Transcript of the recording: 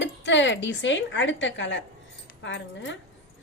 அடுத்த டிசைன், அடுத்த கலர் பாருங்க.